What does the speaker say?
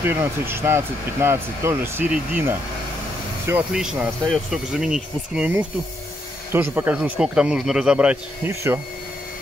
14, 16, 15, тоже середина. Все отлично, остается только заменить впускную муфту. Тоже покажу, сколько там нужно разобрать. И все.